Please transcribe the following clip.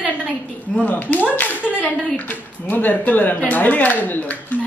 രണ്ടെണ്ണം കിട്ടി. മൂന്നോ? മൂന്ന് തരത്തിലുള്ള രണ്ടെണ്ണം കിട്ടി. മൂന്ന് തരത്തിലുള്ള രണ്ടെണ്ണം, അതില് കാര്യമില്ലല്ലോ.